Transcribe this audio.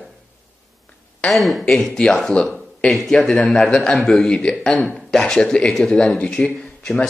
Ən ehtiyatlı, ehtiyat edənlərdən ən böyüyü idi, ən dəhşətli ehtiyat edən idi ki, kimə?